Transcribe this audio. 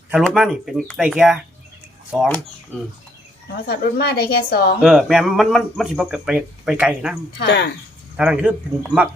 ถ้ารถมานี่เป็นได้แค่สอง อ๋อถ้ารถมาได้แค่สอง เออแม่มันสิบ่ไปไกลนะ ค่ะ จ้า ถ้านั้นคือมัก